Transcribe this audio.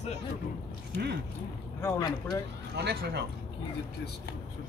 অনেক। কি যে টেস্ট।